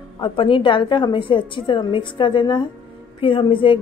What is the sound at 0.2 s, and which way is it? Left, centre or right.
A woman's voice, left.